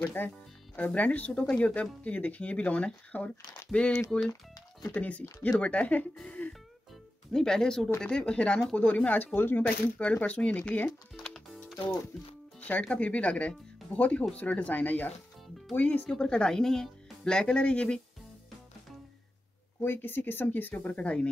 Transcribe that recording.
दुपट्टा है। ब्रांडेड सूटों का ये होता है कि ये देखें, ये भी लॉन है और बिल्कुल इतनी सी ये दुपट्टा है। नहीं, पहले सूट होते थे, हैरान मैं खुद हो रही हूँ, मैं आज खोल रही हूँ पैकिंग, कल परसों ये निकली है। तो शर्ट का फिर भी लग रहा है, बहुत ही खूबसूरत डिज़ाइन है यार, कोई इसके ऊपर कढ़ाई नहीं है, ब्लैक कलर है ये भी, कोई किसी किस्म की इसके ऊपर कढ़ाई नहीं।